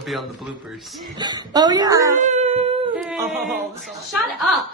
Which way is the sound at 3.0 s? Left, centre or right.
Centre.